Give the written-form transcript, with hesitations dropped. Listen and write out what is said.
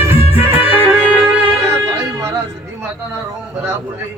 ભાઈ, મારા સધી માતાના રોમ બધા બોલે.